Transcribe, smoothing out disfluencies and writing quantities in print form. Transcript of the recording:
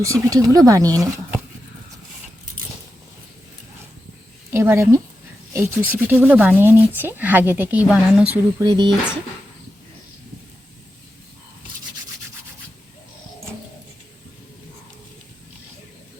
চুষি পিঠেগুলো বানিয়ে নেব। এবার আমি এই চুষি পিঠেগুলো বানিয়ে নিচ্ছি, আগে থেকেই বানানো শুরু করে দিয়েছি।